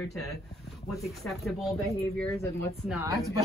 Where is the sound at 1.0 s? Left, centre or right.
Centre.